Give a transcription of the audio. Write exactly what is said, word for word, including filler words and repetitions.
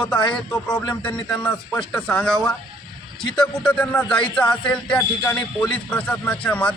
होत आहे तो प्रॉब्लेम त्यांनी त्यांना स्पष्ट सांगावा. जिथं कुठं त्यांना जायचं असेल त्या ठिकाणी पोलीस प्रशासनाच्या माध्यमातून.